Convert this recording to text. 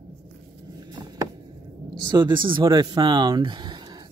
So this is what I found.